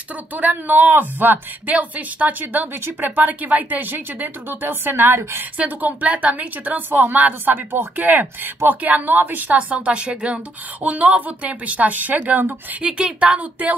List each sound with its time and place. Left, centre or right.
0.1 s speech: right
12.8 s speech: centre